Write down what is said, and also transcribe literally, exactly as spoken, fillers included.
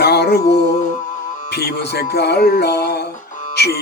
다르고 피부색 달라.